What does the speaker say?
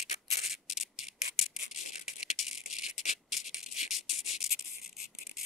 (no speech)